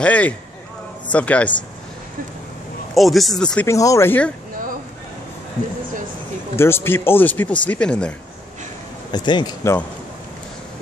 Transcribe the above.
Hey, what's up, guys? Oh, this is the sleeping hall right here? No, this is just people. There's people. Oh, there's people sleeping in there. I think. No.